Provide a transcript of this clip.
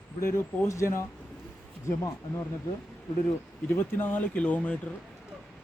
ഇവിടെ ഒരു പോസ്റ്റ് ജമ എന്ന് പറഞ്ഞിട്ട് ഇവിടെ ഒരു 24 കിലോമീറ്റർ.